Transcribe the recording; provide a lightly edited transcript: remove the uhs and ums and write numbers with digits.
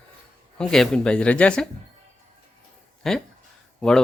શું કે હેપીનભાઈ, રજા છે? હે વડો.